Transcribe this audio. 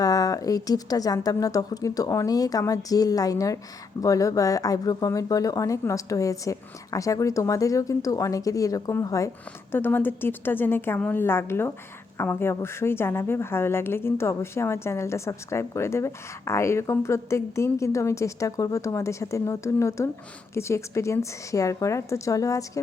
এই টিপসটা জানতাম না, তখন কিন্তু অনেক আমার জেল লাইনার বলো বা আইব্রো পমেড বলো অনেক নষ্ট হয়েছে। আশা করি তোমাদেরও কিন্তু অনেকেরই এরকম হয়। তো তোমাদের টিপসটা জেনে কেমন লাগলো আমাকে অবশ্যই জানাবে। ভালো লাগলে কিন্তু অবশ্যই আমার চ্যানেলটা সাবস্ক্রাইব করে দেবে। আর এরকম প্রত্যেক দিন কিন্তু আমি চেষ্টা করব তোমাদের সাথে নতুন নতুন কিছু এক্সপিরিয়েন্স শেয়ার করার। তো চলো আজকের।